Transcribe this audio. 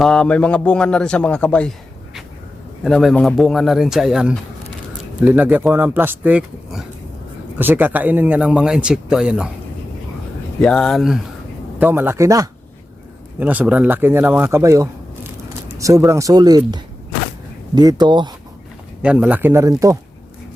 May mga bunga na rin sa mga kabay. Yan, may mga bunga na rin siya. Ayan. Linagyan ko ng plastic kasi kakainin nga ng mga insekto. Ayan o. Yan. Ito, malaki na. Yun o, sobrang laki niya na mga kabay oh. Sobrang solid. Dito, yan, malaki na rin to.